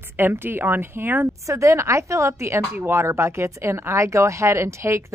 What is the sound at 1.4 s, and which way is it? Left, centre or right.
A woman's voice, right.